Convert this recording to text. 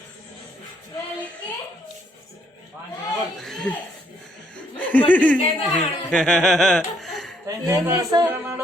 ఏం చేస్తావు?